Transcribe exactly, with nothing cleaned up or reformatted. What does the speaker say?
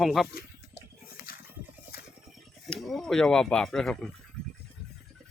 ผมครับ โอ้อย่าว่าบาปเลยครับ